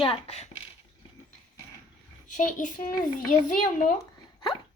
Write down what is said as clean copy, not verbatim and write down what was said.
Şey, ismimiz yazıyor mu? Ha?